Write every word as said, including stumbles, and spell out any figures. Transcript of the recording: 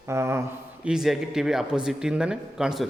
ಈಸಿಯಾಗಿ T V ಅಪೋಸಿಟಿಂದನೇ ಕಾಣಿಸುತ್ತೆ.